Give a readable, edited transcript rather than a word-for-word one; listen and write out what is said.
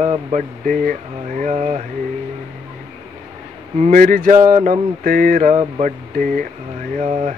Birthday आया है, मेरी जानम तेरा बर्थडे आया।